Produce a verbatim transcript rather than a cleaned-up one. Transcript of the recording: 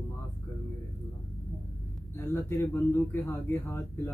माफ़ कर मेरे अल्लाह। अल्लाह तेरे बंदों के आगे हाथ फैला।